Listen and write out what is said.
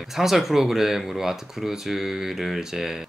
상설 프로그램으로 아트크루즈를 이제